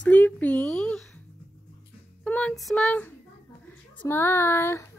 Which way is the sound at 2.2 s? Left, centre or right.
Centre.